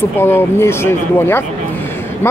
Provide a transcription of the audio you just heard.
O mniejszych dłoniach.